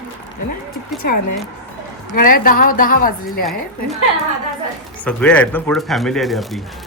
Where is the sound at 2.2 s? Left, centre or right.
Left.